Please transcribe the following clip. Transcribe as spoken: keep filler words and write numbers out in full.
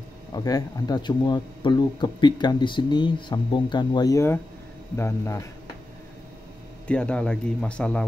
Okey, anda cuma perlu kepitkan di sini, sambungkan wire dan uh, tiada lagi masalah.